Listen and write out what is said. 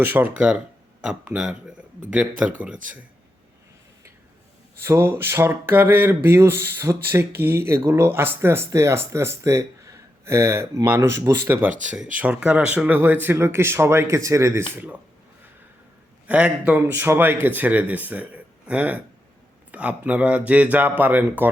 সরকার আপনার গ্রেপ্তার করেছে। সো সরকারের ভিউজ হচ্ছে কি, এগুলো আস্তে আস্তে আস্তে আস্তে মানুষ বুঝতে পারছে। সরকার আসলে হয়েছিল কি, সবাইকে ছেড়ে দিছিল, একদম সবাইকে ছেড়ে দিছে। হ্যাঁ, আপনারা যে যা পারেন।